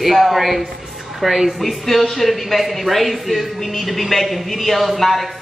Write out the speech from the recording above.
It's crazy. We still shouldn't be making excuses. We need to be making videos, not excuses.